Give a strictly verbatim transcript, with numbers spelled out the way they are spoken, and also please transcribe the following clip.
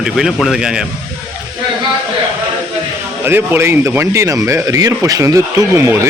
ஃபைவ்ல கொண்டு வந்திருக்காங்க. அதே போல் இந்த வண்டியை நம்ம ரியர் பொசிஷன் வந்து தூக்கும் போது.